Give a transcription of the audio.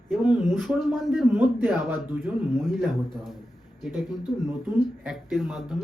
এবং মুসলমানদের মধ্যে আবার দুজন মহিলা হতে হবে। এটা কিন্তু নতুন অ্যাক্টের মাধ্যমে।